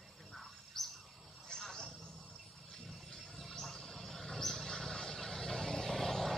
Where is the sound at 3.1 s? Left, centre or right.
Centre.